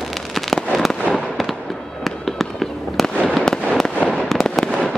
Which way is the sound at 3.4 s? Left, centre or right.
Centre.